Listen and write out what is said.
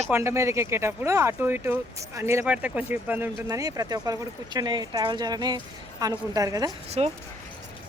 కొండ మీదకి ఎక్కేటప్పుడు అటు ఇటు నిలబడితే కొంచెం ఇబ్బంది ఉంటుందని ప్రతి ఒక్కరు కూడా కూర్చొని ట్రావెల్ చేయాలని అనుకుంటారు కదా. సో.